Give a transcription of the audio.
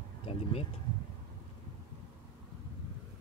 De alimento.